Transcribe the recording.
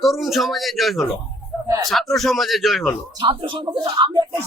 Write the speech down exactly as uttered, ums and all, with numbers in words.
তরুণ সমাজের জয় হলো, ছাত্র সমাজের জয় হলো। ছাত্র সমাজের আমরা একটা।